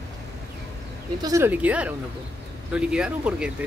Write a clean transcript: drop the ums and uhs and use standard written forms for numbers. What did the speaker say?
Y entonces lo liquidaron, loco. Lo liquidaron porque te